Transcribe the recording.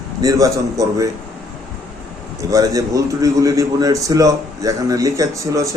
নির্বাচন করবে। এবারে যে ভুল ত্রুটিগুলি নিপুণের ছিল, যেখানে লিকেজ ছিল,